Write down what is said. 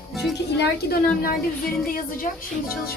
Çünkü ileriki dönemlerde üzerinde yazacak. Şimdi çalışma.